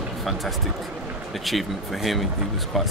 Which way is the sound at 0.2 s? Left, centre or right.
Centre.